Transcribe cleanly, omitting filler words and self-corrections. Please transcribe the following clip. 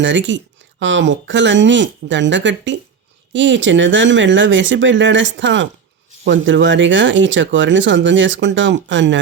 నరికి ఆ ముక్కలన్నీ దండకట్టి ఈ చిన్నదాని మెడలో వేసి పెళ్ళాడేస్తాం. వంతుల వారీగా ఈ చకోరిని సొంతం చేసుకుంటాం అన్నాడు.